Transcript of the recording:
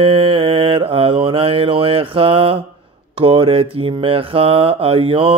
אדוני אלוהיך כורת עמך היום.